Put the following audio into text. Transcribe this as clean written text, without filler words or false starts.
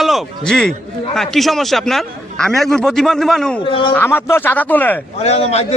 লোক। জি। হ্যাঁ, কি সমস্যা আপনার? আমি একজন প্রতিবন্ধী মানুষ, আমার তো চাঁদা তোলে।